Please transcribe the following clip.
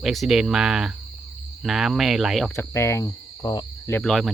อุบิเหตุมา น้ำไม่ไหลออกจากแปลงก็เรียบร้อยเหมือน